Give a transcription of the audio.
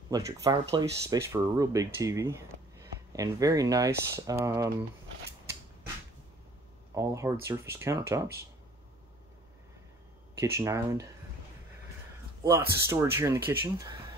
Electric fireplace, space for a real big TV, and very nice all hard surface countertops. Kitchen island. Lots of storage here in the kitchen.